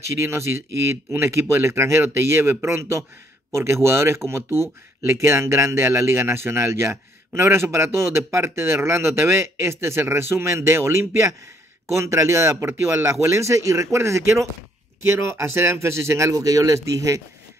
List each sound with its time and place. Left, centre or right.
0.1 s speech: right